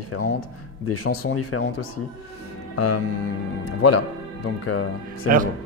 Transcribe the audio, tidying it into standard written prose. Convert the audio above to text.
Différentes, des chansons différentes aussi. Voilà, donc c'est Alors, nouveau.